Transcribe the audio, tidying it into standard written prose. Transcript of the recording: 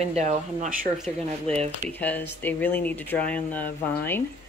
Window. I'm not sure if they're going to live because they really need to dry on the vine.